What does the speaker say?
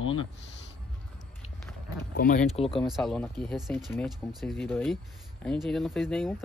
Lona. Como a gente colocamos essa lona aqui recentemente, como vocês viram aí, a gente ainda não fez nenhum.